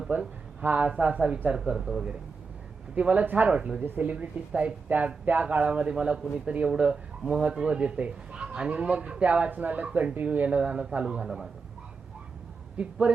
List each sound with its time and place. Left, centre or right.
0.1 s speech: right
0.6 s speech: right
1.7 s speech: centre
2.9 s speech: right
3.2 s speech: right
3.5 s speech: right
3.8 s speech: right; by 11.3 s centre
12.7 s speech: right